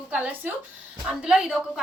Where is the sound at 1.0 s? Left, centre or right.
Centre.